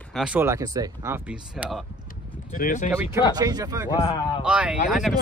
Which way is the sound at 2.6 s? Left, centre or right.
Left.